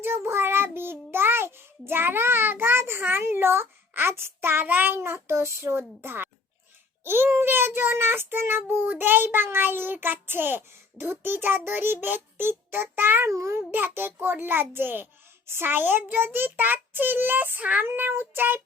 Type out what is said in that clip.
ভরা বিদ্যায় যারা আঘাত হানলো, আজ তারাই নত শ্রদ্ধা। ইংরেজ নাস্তানাবুদ এই বাঙালির কাছে, ধুতি চাদরি ব্যক্তিত্ব তার মুখ ঢাকে করলা যে। সাহেব যদি তার ছিলে সামনে উঁচাই।